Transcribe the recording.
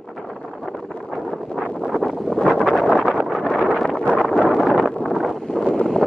(no speech)